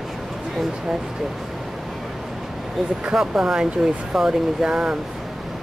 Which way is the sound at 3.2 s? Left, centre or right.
Centre.